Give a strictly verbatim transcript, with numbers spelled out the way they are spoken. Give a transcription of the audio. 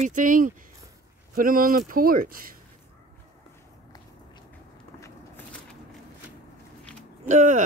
Everything, put them on the porch. Ugh.